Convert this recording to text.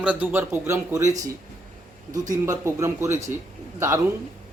আমরা দুবার প্রোগ্রাম করেছি, দু তিনবার প্রোগ্রাম করেছি, দারুণ।